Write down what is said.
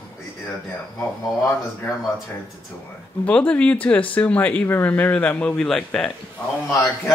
Yeah, damn. Moana's grandma turned into one. Both of you to assume I even remember that movie like that. Oh my